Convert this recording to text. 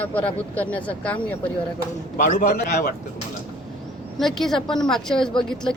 पराभूत करण्याचं काम या परिवाराकडून होतं. बाळूभाऊंना काय वाटतं तुम्हाला? नक्कीच आपण मागच्या वेळेस बघितलं.